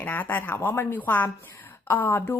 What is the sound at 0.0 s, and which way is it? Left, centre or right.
A woman's voice, left.